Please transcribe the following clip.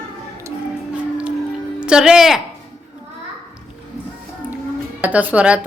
चल रे. आता स्वरा.